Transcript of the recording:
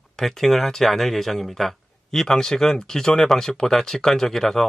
베팅을 하지 않을 예정입니다. 이 방식은 기존의 방식보다 직관적이라서